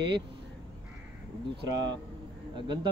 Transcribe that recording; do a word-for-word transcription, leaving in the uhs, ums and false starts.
दूसरा गंदम।